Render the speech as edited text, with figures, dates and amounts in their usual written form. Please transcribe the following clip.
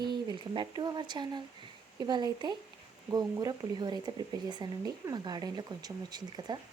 Welcome back to our channel. ఇవాళ అయితే గోంగూర పులిహోర అయితే ప్రిపేర్ చేశానండి. మా గార్డెన్లో కొంచెం వచ్చింది కదా.